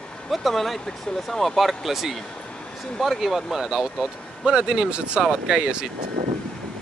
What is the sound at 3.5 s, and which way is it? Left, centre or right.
Speech, centre.